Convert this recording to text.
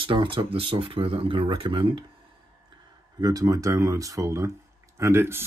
Start up the software that I'm going to recommend. I go to my downloads folder, and it's